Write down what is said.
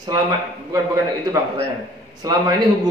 Selama bukan itu Bang pertanyaan. Selama ini.